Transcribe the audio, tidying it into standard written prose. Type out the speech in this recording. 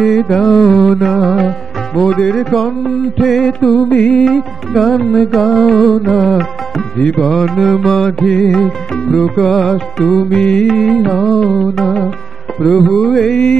দাও না, মোদের কণ্ঠে তুমি গান গাও না, জীবন মাঝে প্রকাশ তুমি হও না প্রভু এই।